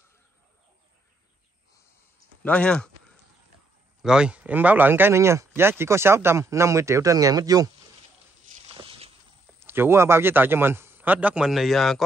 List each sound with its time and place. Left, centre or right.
2.4 s speech: centre
4.0 s speech: centre
8.5 s a sound: centre
9.6 s speech: centre